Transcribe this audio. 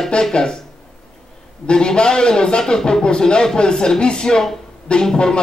Zacatecas, derivado de los datos proporcionados por el Servicio de Información.